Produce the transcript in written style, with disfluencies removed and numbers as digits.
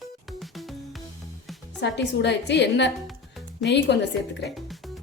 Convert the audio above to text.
சட்டி சூடாயிடுச்சு. எண்ணெய் நெய் கொஞ்சம் சேர்த்துக்கிறேன்.